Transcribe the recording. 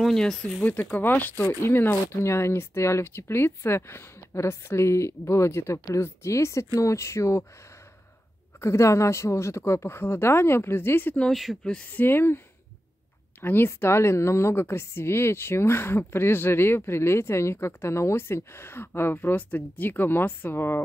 Ирония судьбы такова, что именно вот у меня они стояли в теплице, росли, было где-то плюс 10 ночью. Когда начало уже такое похолодание, плюс 10 ночью, плюс 7, они стали намного красивее, чем при жаре, при лете. У них как-то на осень просто дико массово.